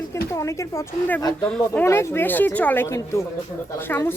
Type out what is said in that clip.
কিন্তু অনেকের পছন্দ এবং অনেক বেশি চলে কিন্তু।